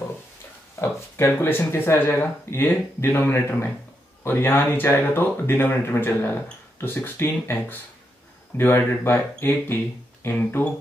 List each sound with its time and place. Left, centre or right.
0.7 s speech: left